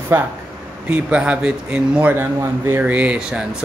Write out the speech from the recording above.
Fact, people have it in more than one variation.